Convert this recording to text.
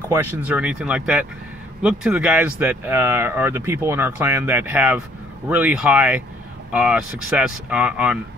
Questions or anything like that, look to the guys that are the people in our clan that have really high success on.